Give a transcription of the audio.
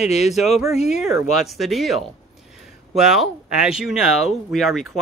It is over here. What's the deal? Well, as you know, we are required.